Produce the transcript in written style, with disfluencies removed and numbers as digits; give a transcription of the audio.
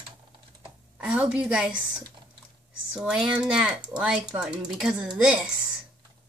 I hope you guys slam that like button because of this.